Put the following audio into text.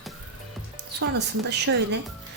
Sonrasında şöyle.